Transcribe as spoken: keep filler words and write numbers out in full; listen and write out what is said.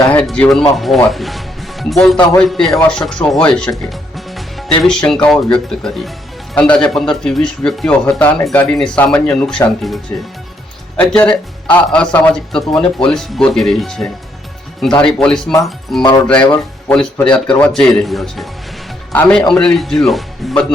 જાહેર જીવનમાં હોવાથી બોલતા હોય તે એવા શખ્સો હોઈ શકે તેવી શંકાઓ વ્યક્ત કરી. અંદાજે પંદરથી વીસ વ્યક્તિઓ હતા અને ગાડીને સામાન્ય નુકસાન થયું છે. અત્યારે આ અસામાજિક તત્વોને પોલીસ ગોતી રહી છે. ધારી પોલીસમાં મારો ડ્રાઈવર પોલીસ ફરિયાદ કરવા જઈ રહ્યો છે. આમે અમરેલી જિલ્લો બદનામ.